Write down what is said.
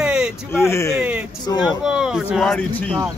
Yeah. So it's what it is.